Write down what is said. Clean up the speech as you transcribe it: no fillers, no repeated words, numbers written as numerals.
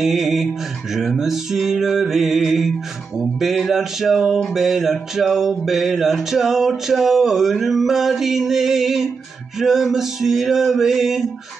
Je me suis levé, oh bella ciao, bella ciao, bella ciao, ciao, une matinée, je me suis levé.